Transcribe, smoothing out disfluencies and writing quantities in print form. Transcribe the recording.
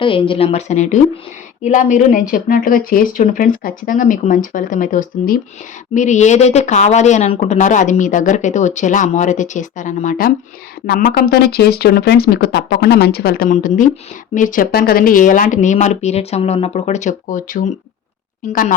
Angel numbers అనేటివి. ఇలా మీరు నేను చెప్పినట్లుగా చేసి చూడండి ఫ్రెండ్స్, ఖచ్చితంగా మీకు మంచి ఫలితం అయితే వస్తుంది. మీరు ఏదైతే కావాలి అని అనుకుంటున్నారో అది మీ దగ్గరకు అయితే వచ్చేలా అమ్మవారు అయితే చేస్తారనమాట. నమ్మకంతోనే చేసి చూడండి ఫ్రెండ్స్, మీకు తప్పకుండా మంచి ఫలితం ఉంటుంది. మీరు చెప్పాను కదండి, ఎలాంటి నియమాలు పీరియడ్ సమయంలో ఉన్నప్పుడు కూడా చెప్పుకోవచ్చు. ఇంకా.